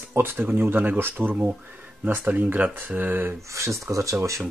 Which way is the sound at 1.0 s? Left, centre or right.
Right.